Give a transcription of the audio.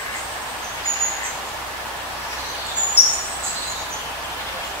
(no speech)